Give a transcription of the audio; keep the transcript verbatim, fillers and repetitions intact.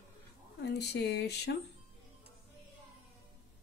അതിനുശേഷം.